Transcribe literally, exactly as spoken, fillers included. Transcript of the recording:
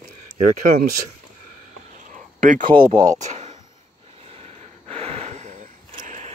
Here it comes. Big cobalt.